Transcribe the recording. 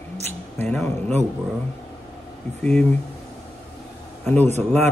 Man, I don't know, bro. You feel me? I know it's a lot.